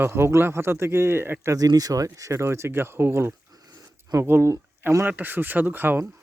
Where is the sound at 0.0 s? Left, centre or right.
Right.